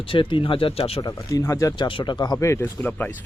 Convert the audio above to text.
হচ্ছে 3400 টাকা, 3400 টাকা হবে এই ড্রেসগুলো প্রাইস।